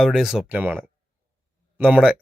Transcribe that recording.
എല്ലാവരുടെയും സ്വപ്നമാണ് നമ്മുടെ.